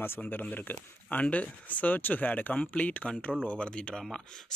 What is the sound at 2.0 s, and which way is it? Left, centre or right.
Speech, left.